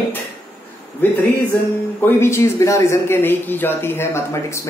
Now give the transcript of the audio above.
With reason, कोई भी चीज बिना रीजन के नहीं की जाती है मैथमेटिक्स में।